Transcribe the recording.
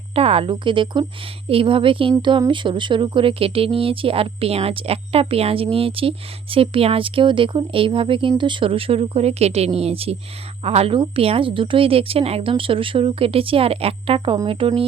একটা আলুকে দেখুন এইভাবে কিন্তু আমি সরু সরু করে কেটে নিয়েছি। আর পেঁয়াজ, একটা পেঁয়াজ নিয়েছি, সেই পেঁয়াজকেও দেখুন এইভাবে কিন্তু সরু সরু করে কেটে নিয়েছি। আলু পেঁয়াজ দুটোই দেখছেন একদম সরু সরু কেটেছি। আর একটা টমেটো নিয়ে।